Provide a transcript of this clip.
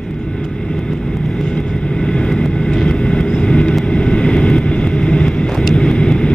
(no speech)